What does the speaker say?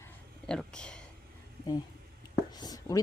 이렇게. 네. 우리.